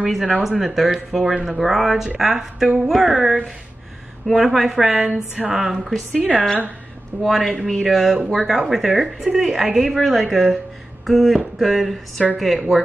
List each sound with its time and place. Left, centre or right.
0.4 s a woman's voice: centre
4.4 s a woman's voice: centre
6.1 s speech: left
7.2 s a woman's voice: centre